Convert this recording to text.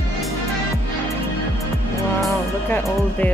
Wow, look at all the